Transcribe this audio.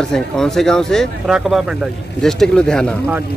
सिंह, कौन से गांव से? रकबा पिंड है जी, डिस्ट्रिक्ट लुधियाना। हाँ जी।